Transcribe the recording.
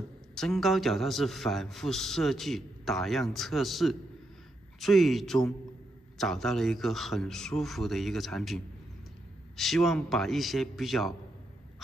增高脚套是反复设计、打样测试，最终找到了一个很舒服的一个产品。希望把一些比较。